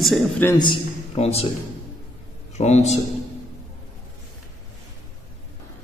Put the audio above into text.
فرنسي، français، français.